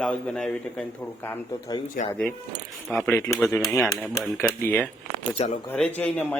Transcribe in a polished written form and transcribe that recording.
Blouse બનાવ્યું એટલે કંઈ થોડું કામ તો થયું છે આજે, પણ આપણે એટલું બધું નહીં, આને બંધ કરી દઈએ. તો ચાલો, ઘરે જઈને.